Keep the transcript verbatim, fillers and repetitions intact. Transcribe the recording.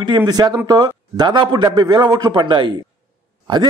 ఎనిమిది శాతంతో దాదాపు డెబ్బై వేల ఓట్లు పడ్డాయి. అదే.